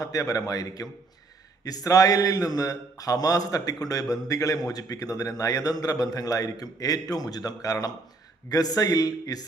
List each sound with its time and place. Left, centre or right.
0.0 s a man's voice: left